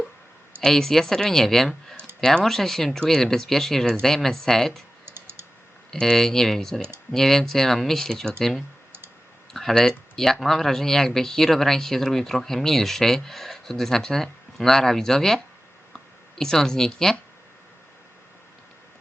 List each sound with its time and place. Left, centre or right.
0.6 s speech: centre
5.0 s typing: right
5.9 s speech: centre
16.4 s speech: centre